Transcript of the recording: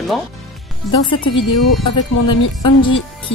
Dans cette vidéo avec mon amie Angie qui